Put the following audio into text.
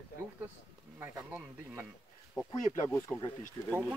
Luftës na i kanë dhënë ndihmën. Po ku je plagos konkretisht ti dhe? Po.